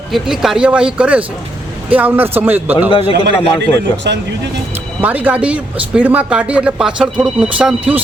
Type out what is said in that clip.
કેટલી કાર્યવાહી કરે છે એ આવનાર સમય જ બતાવે. અંદાજે કેટલા માણસો છે? નુકસાન થયું છે? મારી ગાડી સ્પીડમાં કાઢી એટલે પાછળ થોડુંક નુકસાન થયું.